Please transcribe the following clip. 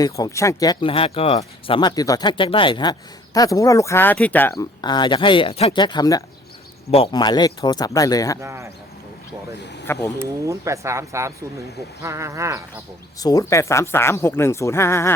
ของช่างแจ็คนะฮะก็สามารถติดต่อช่างแจ็คได้นะฮะถ้าสมมุติว่าลูกค้าที่จะอยากให้ช่างแจ็คทำเนี่ย บอกหมายเลขโทรศัพท์ได้เลยฮะ ได้ครับบอกได้เลย ครับผม 0833016555 ครับผม 0833610555